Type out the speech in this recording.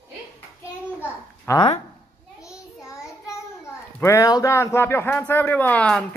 Triangle. Huh? It's a triangle. Well done. Clap your hands, everyone.